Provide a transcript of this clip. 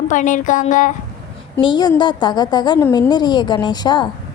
பண்ணியிருக்காங்க. நீயும் தான் தக தகன்னு மின்னுறியே கணேஷா.